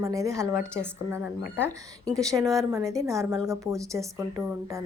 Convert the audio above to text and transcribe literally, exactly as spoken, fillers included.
అనేది అలవాటు చేసుకున్నాను అనమాట. ఇంకా శనివారం అనేది నార్మల్గా పూజ చేసుకుంటూ ఉంటాను.